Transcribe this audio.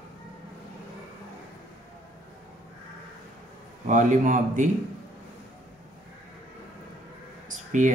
Volume of the sphere.